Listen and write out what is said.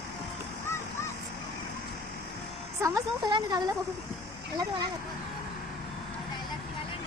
செம்ம சூப்பராக இருந்தது. அதெல்லாம் போகும் எல்லாத்தையும் விளையாட.